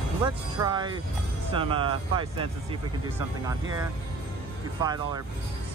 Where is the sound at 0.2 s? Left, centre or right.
Centre.